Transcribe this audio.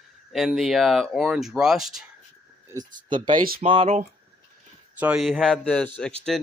In the orange rust. It's the base model. So you have this extended.